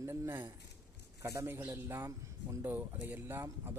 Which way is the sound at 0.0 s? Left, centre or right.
Right.